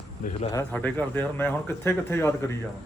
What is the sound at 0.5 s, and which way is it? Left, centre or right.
Speech, centre.